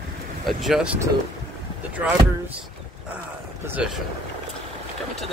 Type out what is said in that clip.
Adjust to the driver's position. Coming to the